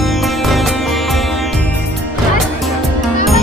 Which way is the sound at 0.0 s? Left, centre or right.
Centre.